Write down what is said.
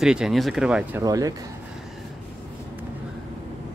Третье, не закрывайте ролик.